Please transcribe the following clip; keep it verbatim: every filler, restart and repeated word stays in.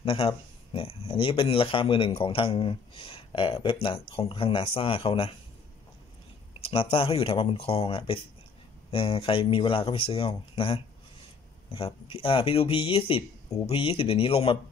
นะครับ เนี่ย อันนี้เป็นราคามือหนึ่งของทาง เอ่อเว็บนะของทางนาซาเขานะ นาซาเขาอยู่แถวบางบุญคลองอ่ะไป ใครมีเวลาก็ไปซื้อเอานะ นะครับอ่าพี่ดู พี ยี่สิบโอ้พียี่สิบเดี๋ยวนี้ลงมา